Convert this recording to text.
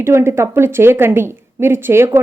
ఇటువంటి తప్పులు చేయకండి, మీరు చేయకూడదు.